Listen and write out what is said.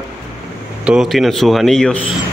Todos tienen sus anillos.